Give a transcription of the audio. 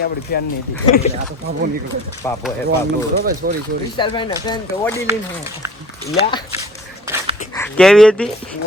આપણી ફેન ની હતી. આ તો પાપો નીકળ્યો. પાપો હે પાપો. બરોબર, સોરી સોરી. વિશાલભાઈ ના ફેન તો ઓડી લઈને. લ્યા. કેવી હતી?